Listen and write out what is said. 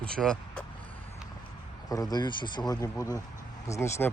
Хоча передають, що сьогодні буде значне.